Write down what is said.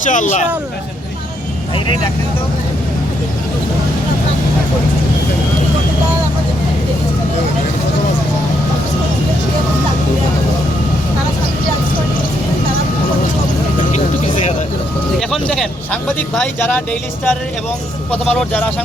ইনশাআল্লাহ। এখন দেখেন সাংবাদিক ভাই যারা ডেইলি স্টার এবং প্রথম আলোর যারা।